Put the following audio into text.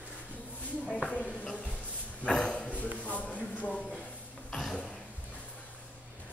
I think you broke it.